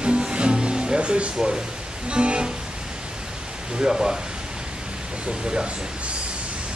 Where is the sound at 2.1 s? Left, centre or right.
Right.